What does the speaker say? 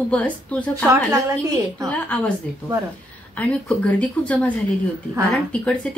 बस, तुझं काम आलं की Shot लागला की ये. मी तुला आवाज देतो. आणि गर्दी खूप जमा झालेली होती, कारण तिकडचे.